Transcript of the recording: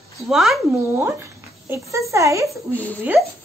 One more exercise we will